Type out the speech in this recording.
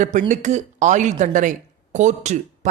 பெண்ணுக்கு ஆயுள் தண்டனை கோர்ட்டு.